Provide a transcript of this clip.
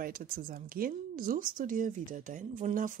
Weiter zusammen gehen, suchst du dir wieder dein wundervolles